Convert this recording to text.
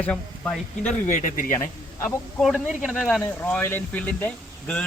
ശേഷം ബൈക്കിന്റെ റിവ്യൂ ആയിട്ട് എത്തിയിരിക്കുകയാണ്. അപ്പോൾ കൊടുന്നിരിക്കുന്നത് ഏതാണ്? റോയൽ എൻഫീൽഡിന്റെ.